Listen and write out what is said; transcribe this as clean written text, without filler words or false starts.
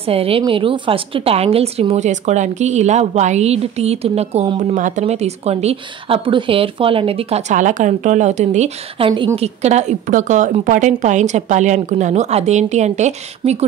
సరే మీరు first tangles remove చేసుకోవడానికి ఇలా వైడ్ టీత్ ఉన్న కోంబుని మాత్రమే తీసుకోండి. అప్పుడు హెయిర్ ఫాల్ అనేది చాలా కంట్రోల్ అవుతుంది. అండ్ ఇంక ఇక్కడ ఇప్పుడు ఒక ఇంపార్టెంట్ పాయింట్ చెప్పాలి అనుకున్నాను. అదేంటి అంటే మీకు